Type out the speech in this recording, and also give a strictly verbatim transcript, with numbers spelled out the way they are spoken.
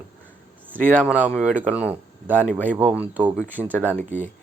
శ్రీరామనవమి వేడుకలను దాని వైభవంతో వీక్షించడానికి.